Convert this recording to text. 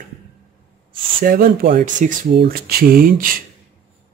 7.6 volt change.